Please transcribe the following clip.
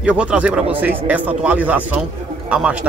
E eu vou trazer para vocês essa atualização a mais.